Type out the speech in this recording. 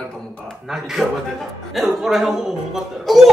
ると思うから。一応覚えてる。え、ここら辺ほぼほぼかったよ。